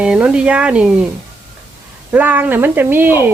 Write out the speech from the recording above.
นนทิยานี่ ล่างเนี่ยมันจะมี